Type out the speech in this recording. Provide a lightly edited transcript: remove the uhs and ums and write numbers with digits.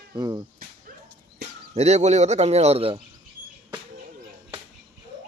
ம். நிறைய கோழி வருதா, கம்மியாக வருதா?